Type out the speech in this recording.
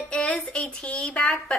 It is a tea bag, but